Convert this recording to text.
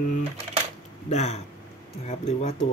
ดาบนะครับ หรือว่าตัว